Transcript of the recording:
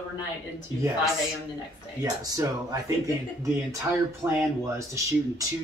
Overnight into 5 a.m. the next day. Yeah, so I think the entire plan was to shoot in 2